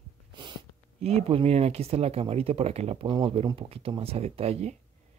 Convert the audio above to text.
Y pues miren, aquí está la camarita para que la podamos ver un poquito más a detalle.